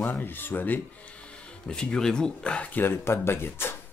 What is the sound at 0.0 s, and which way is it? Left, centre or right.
Speech, left.